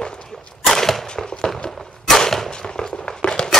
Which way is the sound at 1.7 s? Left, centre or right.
Centre.